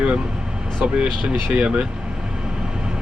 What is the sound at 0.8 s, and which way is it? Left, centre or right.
Speech, right.